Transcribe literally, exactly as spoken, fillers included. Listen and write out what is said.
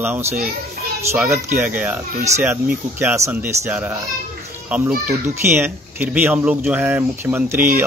से स्वागत किया गया, तो इससे आदमी को क्या संदेश जा रहा है। हम लोग तो दुखी हैं, फिर भी हम लोग जो हैं मुख्यमंत्री।